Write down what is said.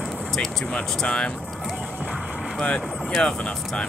take too much time, but you have enough time.